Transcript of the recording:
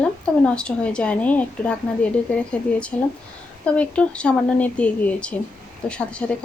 তবে নষ্ট হয়ে যায়নি, একটু ঢাকনা দিয়ে ঢেকে রেখে দিয়েছিলাম, তবে একটু সামান্য নেতিয়ে গিয়েছে। তো সাথে সাথে।